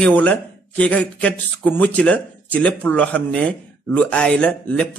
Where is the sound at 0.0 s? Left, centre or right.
Centre.